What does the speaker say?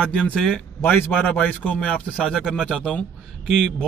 माध्यम से 22/12/22 को मैं आपसे साझा करना चाहता हूं कि।